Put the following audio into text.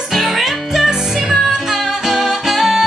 Ripped.